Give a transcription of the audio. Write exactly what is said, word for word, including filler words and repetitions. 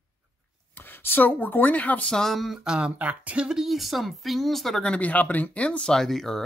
So we're going to have some um, activity, some things that are gonna be happening inside the Earth.